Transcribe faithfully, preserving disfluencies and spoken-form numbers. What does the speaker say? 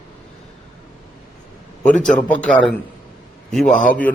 ഒരു ചെറുപ്പക്കാരൻ ഈ വഹാബിയുടെ.